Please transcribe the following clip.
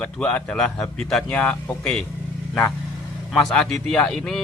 Kedua adalah habitatnya oke. Nah, Mas Aditya ini